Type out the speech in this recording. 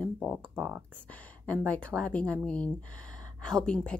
Bulk box. And by collabing, I mean helping pick